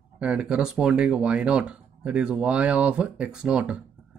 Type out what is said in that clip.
and corresponding y naught, that is y of x naught.